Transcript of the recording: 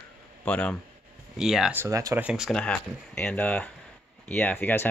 But yeah, so that's what I think's gonna happen. And yeah, if you guys have